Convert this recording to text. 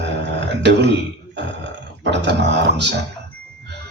Devil படத்தை நான் ஆரம்பித்தேன்.